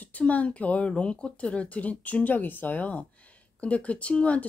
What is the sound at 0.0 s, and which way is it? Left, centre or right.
Speech, left.